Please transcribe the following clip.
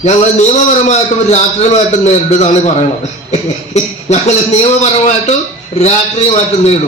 ഞങ്ങൾ നിയമപരമായിട്ടും രാഷ്ട്രീയമായിട്ടും നേരിടുന്നതാണ് പറയണത്. ഞങ്ങൾ നിയമപരമായിട്ടും രാഷ്ട്രീയമായിട്ടും നേരിടും.